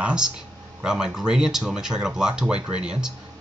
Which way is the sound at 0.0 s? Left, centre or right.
Centre.